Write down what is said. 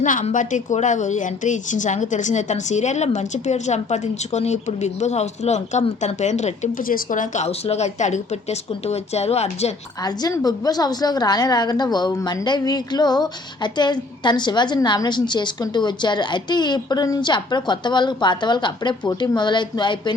అంబాటి కూడా ఎంట్రీ ఇచ్చిన సంగతి తెలిసిందే. తన సీరియల్లో మంచి పేరు సంపాదించుకొని ఇప్పుడు బిగ్ బాస్ హౌస్లో ఇంకా తన పేరును రెట్టింపు చేసుకోవడానికి హౌస్లో అయితే అడుగు పెట్టేసుకుంటూ వచ్చారు అర్జున్. అర్జున్ బిగ్ బాస్ హౌస్లోకి రానే రాకుండా మండే వీక్లో అయితే తను శివాజీని నామినేషన్ చేసుకుంటూ వచ్చారు. అయితే ఇప్పుడు నుంచి అప్పుడే కొత్త వాళ్ళకి పాత వాళ్ళకి అప్పుడే పోటీ మొదలైపోయింది.